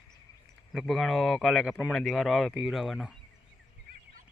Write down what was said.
લગભગ આનો કાલે કે પ્રમાણે દિવારો આવે પીવરાવાનો.